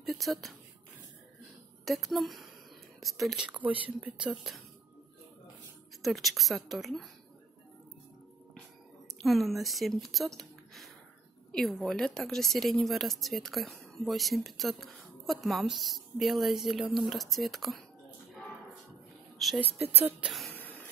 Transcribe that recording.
500. Текнум. Стульчик 8500. Стульчик Сатурн. Он у нас 7500. И Воля, также сиреневая расцветка, 8500. Вот Мамс, белая с зеленым расцветка, 6500.